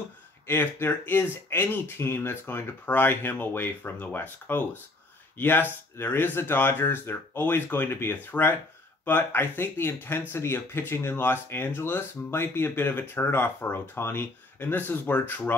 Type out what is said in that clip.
if there is any team that's going to pry him away from the West Coast. Yes, there is the Dodgers. They're always going to be a threat, but I think the intensity of pitching in Los Angeles might be a bit of a turnoff for Ohtani, and this is where Toronto